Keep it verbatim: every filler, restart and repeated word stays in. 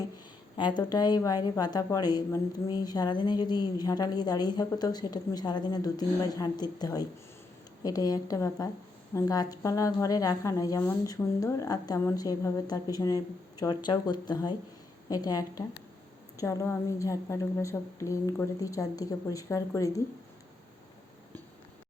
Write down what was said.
এতটাই বাইরে পাতা পড়ে, মানে তুমি সারাদিনে যদি ঝাঁটা নিয়ে দাঁড়িয়ে থাকো তো সেটা তুমি সারাদিনে দু তিনবার ঝাঁট দিতে হয়। এটাই একটা ব্যাপার। গাছপালা ঘরে রাখা নয় যেমন সুন্দর, আর তেমন সেইভাবে তার পিছনে চর্চাও করতে হয়, এটা একটা। চলো আমি ঝাঁটফাটগুলো সব ক্লিন করে দিই, চারদিকে পরিষ্কার করে দিই।